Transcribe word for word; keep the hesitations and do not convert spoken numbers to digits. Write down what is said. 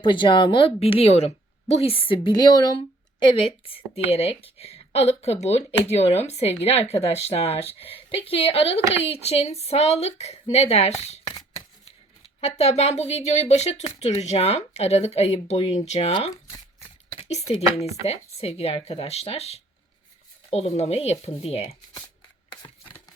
Yapacağımı biliyorum. Bu hissi biliyorum. Evet diyerek alıp kabul ediyorum sevgili arkadaşlar. Peki Aralık ayı için sağlık ne der? Hatta ben bu videoyu başa tutturacağım Aralık ayı boyunca. İstediğinizde sevgili arkadaşlar olumlamayı yapın diye.